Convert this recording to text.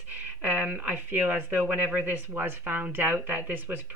I feel as though whenever this was found out that this was